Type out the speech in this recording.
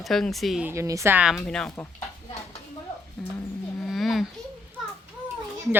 เทิงสี่ อยู่นี่สามพี่น้อง พู้น อย